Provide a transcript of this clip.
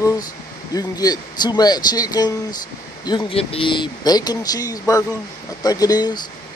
You can get 2 McChickens. You can get the bacon cheeseburger, I think it is.